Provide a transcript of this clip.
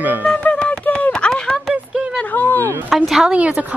Remember that game? I have this game at home. I'm telling you, it's a